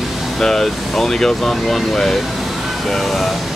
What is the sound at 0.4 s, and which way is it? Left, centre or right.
Speech, centre.